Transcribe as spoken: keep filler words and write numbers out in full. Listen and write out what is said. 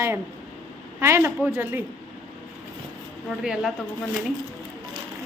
Hi ಅನ್ hi ಅನ್ನಪ್ಪ ಜಲ್ದಿ. ನೋಡ್ರಿ, ಎಲ್ಲ ತೊಗೊಂಬಂದೀನಿ.